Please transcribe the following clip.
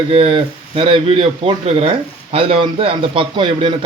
நிறைய வீடியோ போட்டிருக்கிறேன். அதில் வந்து அந்த பக்குவம் எப்படின்னு.